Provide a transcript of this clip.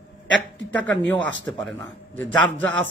একটি টাকা নিয়েও আসতে পারে না, যে যার যা আছে।